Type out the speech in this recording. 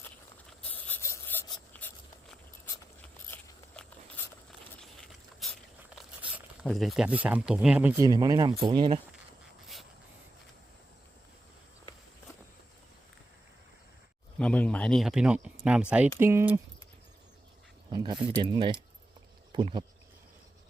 เราจะได้แต้มที่สามตัวไงครับเมื่อกี้นี่มันได้น้ำตัวไงนะ มาเมืองหมายนี่ครับพี่น้องน้ำใสติ้ง มันครับมันจะเป็นตรงไหน พุ่นครับ